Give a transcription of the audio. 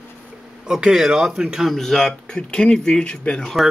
Okay, it often comes up, could Kenny Veach have been